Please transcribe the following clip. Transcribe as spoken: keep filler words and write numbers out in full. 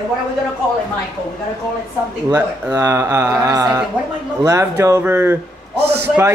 What are we gonna call it, Michael? We gotta call it something good. Le- uh, uh, Hold on a second. What am I looking leftover for? Oh, the plate.